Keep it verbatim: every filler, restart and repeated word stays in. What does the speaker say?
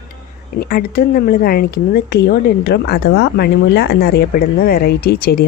ഇനി അടുത്തത് നമ്മൾ കാണിക്കുന്നത് ക്ലിയോഡെൻഡ്രം അഥവാ മണിമുല്ല എന്നറിയപ്പെടുന്ന വെറൈറ്റി ചെടി.